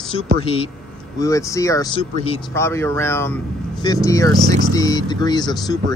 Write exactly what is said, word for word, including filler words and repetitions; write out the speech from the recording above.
Superheat, we would see our superheats probably around fifty or sixty degrees of superheat.